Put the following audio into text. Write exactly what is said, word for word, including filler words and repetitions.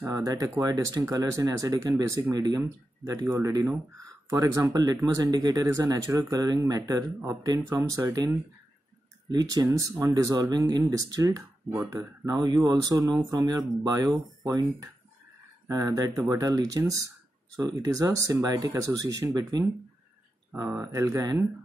uh, that acquire distinct colors in acidic and basic medium, that you already know. For example, litmus indicator is a natural coloring matter obtained from certain lichens on dissolving in distilled water. Now you also know from your bio point uh, that what are lichens. So it is a symbiotic association between uh, alga and